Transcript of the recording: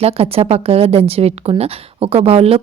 ఇట్లా కచ్చాపక్కగా దంచి పెట్టుకున్న. ఒక బౌల్లో.